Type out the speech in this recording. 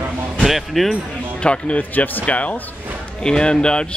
Good afternoon. Talking with Jeff Skiles, and I just